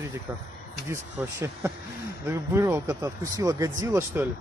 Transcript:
Смотрите как диск вообще. Вырвал-то, откусила Годзилла, что ли?